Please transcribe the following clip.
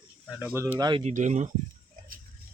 એટલે બધું વાવી દીધું એમાં.